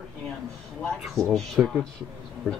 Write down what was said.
12 tickets for